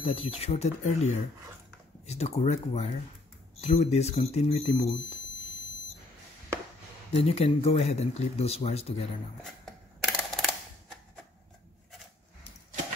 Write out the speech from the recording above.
That you shorted earlier is the correct wire through this continuity mode. Then you can go ahead and clip those wires together now.